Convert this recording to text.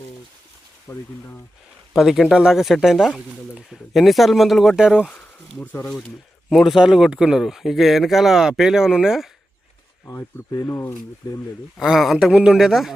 10 quintal. 10 క్వింటాల దాకా set అయిందా? 10 క్వింటాల దాకా సెట్ అయింది. ఎన్నిసార్లు మందులు కొట్టారు? 3 సార్లు కొట్టినాం. 3 సార్లు కొట్టుకున్నారు. ఇక వెనకాల పేలు ఏమైనా ఉన్నాయా? ఇప్పుడు పెయిన్ ఇప్పుడు ఏం లేదు. అంతకుముందు ఉండేదా?